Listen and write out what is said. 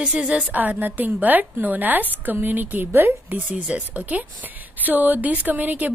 Diseases are nothing but known as communicable diseases. Okay, so these communicable